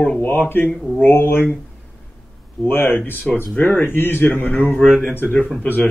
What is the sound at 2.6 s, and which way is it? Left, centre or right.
Speech, left.